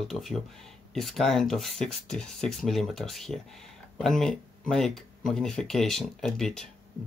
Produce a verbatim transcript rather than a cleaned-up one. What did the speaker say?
Of view is kind of sixty-six millimeters here. When we make magnification a bit